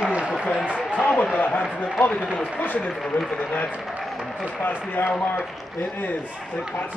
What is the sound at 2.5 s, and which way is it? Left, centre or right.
A man's voice, left.